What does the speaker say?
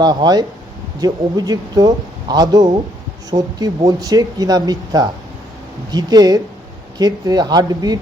হয় যে অভিযুক্ত আদৌ সত্যি বলছে কিনা মিথ্যা। ধৃতের ক্ষেত্রে হার্টবিট।